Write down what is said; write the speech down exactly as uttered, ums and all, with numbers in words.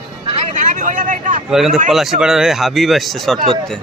এবার কিন্তু পলাশিপাড়ার হয়ে হাবিব আসছে শট করতে।